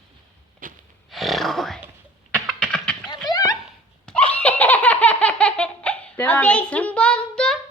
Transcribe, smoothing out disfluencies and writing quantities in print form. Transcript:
Devam et sen. Kim bozdu?